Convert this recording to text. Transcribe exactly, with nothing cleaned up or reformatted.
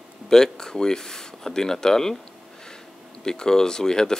Back with Adina Tal, because we had a